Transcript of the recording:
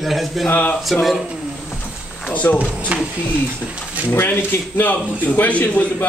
That has been submitted? So to appease the committee. Brandon King, no, the question was about.